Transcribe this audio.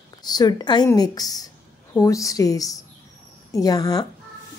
Should I mix horse race? यहाँ।